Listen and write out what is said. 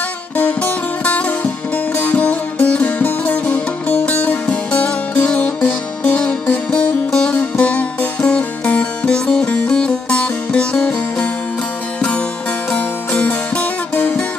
(no speech)